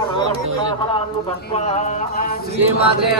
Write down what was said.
శ్రీమాత్రే.